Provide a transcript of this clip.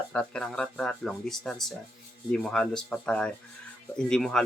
Rat ka ng rat-rat, long distance, hindi mo halos patay, hindi mo halos.